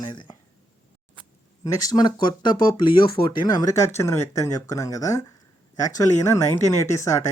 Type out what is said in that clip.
అనేది. నెక్స్ట్ మన కొత్త పోప్ లియో 14 అమెరికాకు చెందిన వ్యక్తి అని చెప్పుకున్నాం కదా. యాక్చువల్లీ ఈయన 1980s ఆ.